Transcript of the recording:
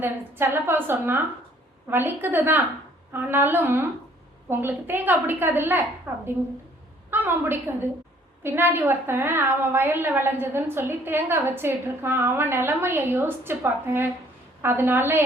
அந்த செல்லப்பா சொன்னான், வலிக்குது தான், ஆனாலும் உங்களுக்கு தேங்காய் பிடிக்காதுல்ல அப்படின்னு. ஆமாம் பிடிக்காது. பின்னாடி ஒருத்தன் அவன் வயலில் விளைஞ்சதுன்னு சொல்லி தேங்காய் வச்சுக்கிட்டு இருக்கான். அவன் நிலமையை யோசிச்சு பார்த்தேன். அதனால.